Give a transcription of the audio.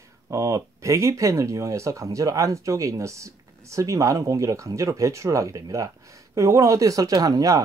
배기팬을 이용해서 강제로 안쪽에 있는 습이 많은 공기를 강제로 배출을 하게 됩니다. 요거는 어떻게 설정하느냐?